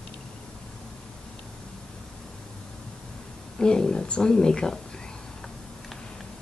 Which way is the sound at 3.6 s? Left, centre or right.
Centre.